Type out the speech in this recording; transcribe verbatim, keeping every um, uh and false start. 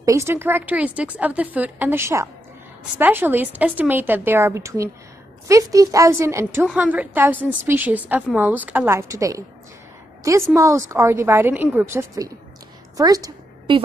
Based on characteristics of the foot and the shell. Specialists estimate that there are between fifty thousand and two hundred thousand species of mollusks alive today. These mollusks are divided in groups of three. First,